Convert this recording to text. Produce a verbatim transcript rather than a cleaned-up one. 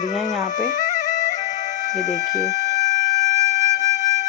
हैं यहाँ पे, ये देखिए।